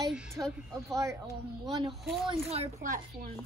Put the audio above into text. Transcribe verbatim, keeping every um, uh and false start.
I took apart um, one whole entire platform.